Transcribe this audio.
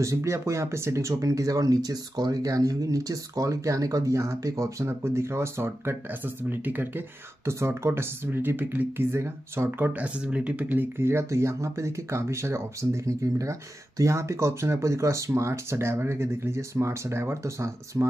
तो सिंपली आपको यहाँ पे सेटिंग्स ओपन कीजिएगा और नीचे स्क्रॉल के आनी होगी। नीचे स्क्रॉल के आने के बाद यहाँ पे एक ऑप्शन आपको दिख रहा होगा शॉर्टकट एक्सेसिबिलिटी करके, तो शॉर्टकट एक्सेसिबिलिटी पे क्लिक कीजिएगा। शॉर्टकट एक्सेसिबिलिटी पे क्लिक कीजिएगा तो यहाँ पे देखिए काफ़ी सारे ऑप्शन देखने के लिए मिलेगा। तो यहाँ पे एक ऑप्शन आपको दिख रहा है स्मार्ट सडाइवर करके, देख लीजिए स्मार्ट सडाइवर। तो स्मार्ट